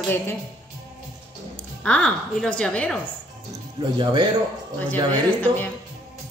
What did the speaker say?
Vete. Ah, y los llaveros. Los llaveros, los llaveritos también.